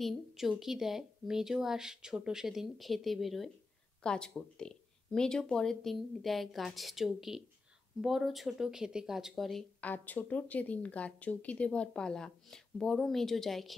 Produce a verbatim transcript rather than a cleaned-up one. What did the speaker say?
দিন চৌকি দেয় মেজো আর ছোটো সেদিন খেতে বেরোয় কাজ করতে। মেজো পরের দিন দেয় গাছ চৌকি। বড় ছোট খেতে কাজ করে, আর ছোটোর যেদিন গাছ চৌকি দেবার পালা, বড় মেজো যায়।